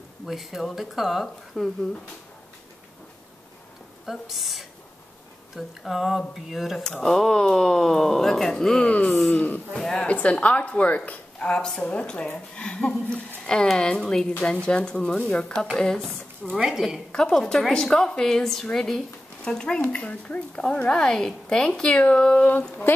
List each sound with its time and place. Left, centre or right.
0.3 s speech: centre
1.2 s speech: centre
4.0 s speech: centre
6.8 s speech: centre
8.8 s speech: left
9.8 s speech: centre
10.0 s a woman's voice: left; by 16.5 s centre
16.6 s a woman's voice: centre
17.1 s a woman's voice: centre
22.9 s speech: left